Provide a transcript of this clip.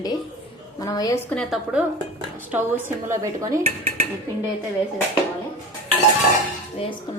మనం వేసుకునేటప్పుడు స్టవ్ సిమ్లో పెట్టుకొని ఈ పిండి అయితే వేసేసుకోవాలి. వేసుకున్న.